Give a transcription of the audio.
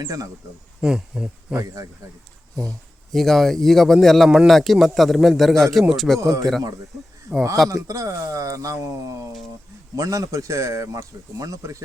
Maintain ಆಗುತ್ತೆ ಅದು. ಹ್ಞೂ ಹ್ಞೂ ಹಾಗೆ ಹಾಗೆ ಹಾಗೆ. ಹ್ಞೂ ಈಗ ಬಂದು ಎಲ್ಲ ಮಣ್ಣು ಹಾಕಿ ಮತ್ತೆ ಅದ್ರ ಮೇಲೆ ದರ್ಗ ಹಾಕಿ ಮುಚ್ಚಬೇಕು ಅಂತೀರ? ಮಾಡಬೇಕು. ಆ ನಂತರ ನಾವು ಮಣ್ಣನ್ನು ಪರೀಕ್ಷೆ ಮಾಡಿಸ್ಬೇಕು. ಮಣ್ಣು ಪರೀಕ್ಷೆ.